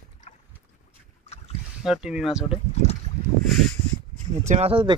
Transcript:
ଟିମି ମାଛଟେ, ନିଚେ ମାଛ।